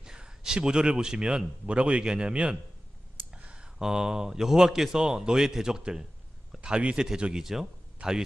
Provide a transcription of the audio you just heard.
15절을 보시면 뭐라고 얘기하냐면 여호와께서 너의 대적들, 다윗의 대적이죠.